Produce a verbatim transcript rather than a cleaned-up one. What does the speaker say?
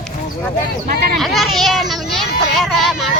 ಅದ ರೀ, ನಮ್ಗೇನು ಪರಿಹಾರ.